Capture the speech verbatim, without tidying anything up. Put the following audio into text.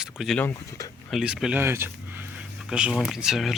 Таку ділянку тут ліс пиляють. Покажу вам кінцевий.